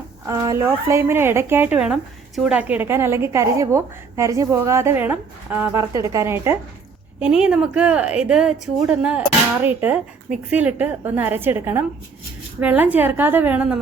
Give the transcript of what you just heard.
Law ഫ്ലെയിമിന് ഇടയ്ക്കായിട്ട് വേണം ചൂടാക്കി എടുക്കാൻ, അല്ലെങ്കിൽ കരിഞ്ഞു പോകും. കരിഞ്ഞു പോകാതെ വേണം വറുത്തെടുക്കാനായിട്ട്. ഇനി നമുക്ക് ഇത് ചൂടൊന്ന് മാറിയിട്ട് മിക്സിയിലിട്ട് ഒന്ന് അരച്ചെടുക്കണം. വെള്ളം ചേർക്കാതെ വേണം.